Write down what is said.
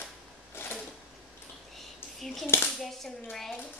If you can see, there's some red.